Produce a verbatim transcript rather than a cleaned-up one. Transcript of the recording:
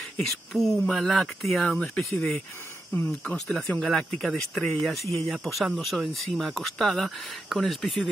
Espuma láctea, una especie de mm, constelación galáctica de estrellas, y ella posándose encima acostada con una especie de